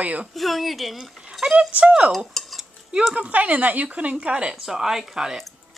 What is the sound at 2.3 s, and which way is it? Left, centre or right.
Dishes, centre.